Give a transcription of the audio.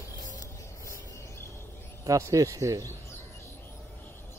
কাছে এসে।